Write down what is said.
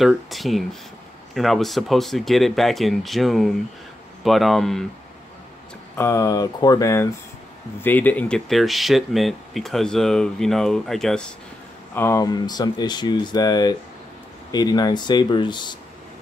13th, and I was supposed to get it back in June, but Korbanth, they didn't get their shipment because of, you know, I guess some issues that 89 Sabers